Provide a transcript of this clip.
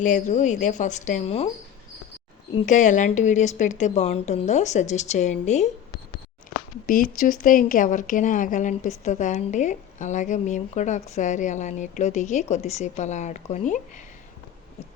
లేదు, ఇదే first time. ఇంకా ఎలాంటి వీడియోస్ పెడితే బాగుంటుందో సజెస్ట్ చేయండి. బీచ్ చూస్తే ఇంకెవరికైనా ఆగాలనిపిస్తుందా అండి? అలాగే మేము కూడా ఒకసారి అలా నీటిలో దిగి కొద్దిసేపు అలా ఆడుకొని.